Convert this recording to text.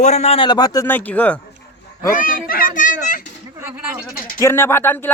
वरण आणायला भातच नाही की ग. हो. किरण्या भात आणखी.